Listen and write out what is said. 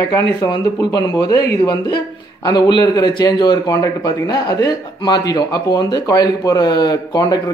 Mechanism வந்து புல் பண்ணும்போது இது வந்து அந்த உள்ளே இருக்கிற change over contact பார்த்தீங்கன்னா அது மாற்றிடும். அப்போது வந்து காயிலுக்கு போகிற கான்டாக்டர்.